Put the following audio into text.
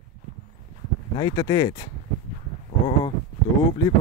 Näita teed. Oo, tubli.